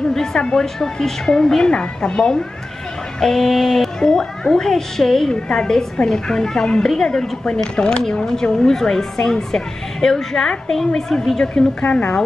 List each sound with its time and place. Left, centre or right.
0.1 s a sound: centre
0.4 s a woman's voice: centre
0.7 s a woman's voice: centre
11.9 s a woman's voice: left